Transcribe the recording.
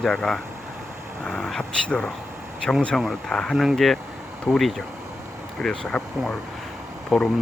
자가 합치도록 정성을 다하는 게 도리죠. 그래서 합공을 보름.